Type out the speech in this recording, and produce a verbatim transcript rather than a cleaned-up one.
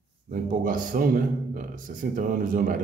Da empolgação, né? sessenta anos de Homem-Aranha.